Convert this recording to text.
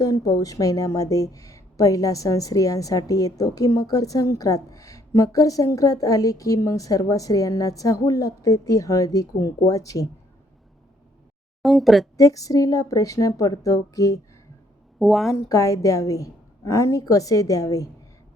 सण पौष महिन्यामध्ये पहिला सण स्त्रियांसाठी येतो की मकर संक्रांत. मकर संक्रांत आली की मग सर्व स्त्रियांना चाहूल लागते ती हळदी कुंकवाची. मग प्रत्येक स्त्रीला प्रश्न पडतो की वाण काय द्यावे आणि कसे द्यावे.